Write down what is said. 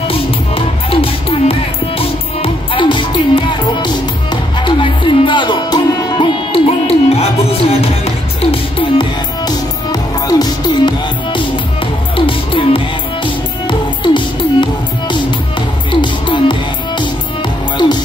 Ela vai batendo, ela vai quicando, ela vai sentando. Abusadamente ela vem batendo, ela vem quicando, ela vem tremendo, vem batendo, ela.